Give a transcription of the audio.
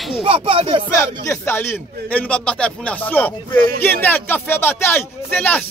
Pou pèp Desalin. E nou pa batay pou nasyon. Gen nèg k ap fè batay, se lajan.